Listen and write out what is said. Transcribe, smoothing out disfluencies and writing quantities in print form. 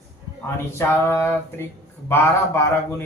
आणि 4 त्रिक 12, 12 गुणिले.